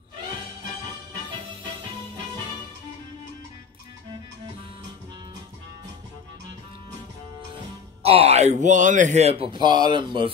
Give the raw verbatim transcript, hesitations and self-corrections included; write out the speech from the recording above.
I want a hippopotamus.